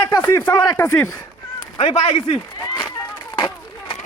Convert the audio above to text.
একটা চিপস, আমার একটা চিপস আমি পাই গেছি।